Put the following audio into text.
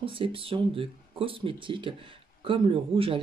Conception de cosmétiques comme le rouge à